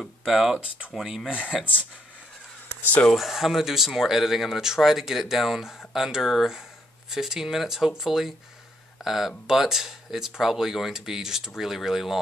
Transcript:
About 20 minutes. So I'm going to do some more editing. I'm going to try to get it down under 15 minutes, hopefully. But it's probably going to be just really, really long.